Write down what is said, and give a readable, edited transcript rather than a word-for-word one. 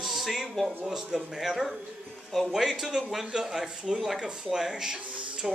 See what was the matter. Away to the window I flew like a flash.